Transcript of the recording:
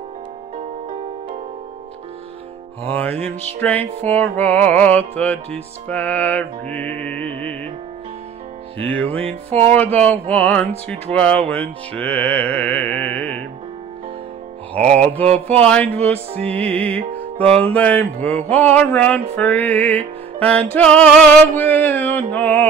I am strength for all the despairing, healing for the ones who dwell in shame. All the blind will see, the lame will all run free, and all will know.